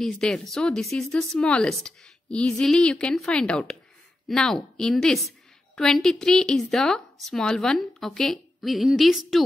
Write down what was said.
Is there. So this is the smallest. Easily you can find out. Now in this 23 is the small one. Okay, in these two.